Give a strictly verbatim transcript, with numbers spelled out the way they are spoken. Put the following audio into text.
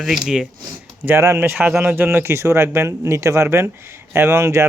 দিক দিয়ে যারা আপনি সাজানোর জন্য কিছু রাখবেন নিতে পারবেন এবং যারা।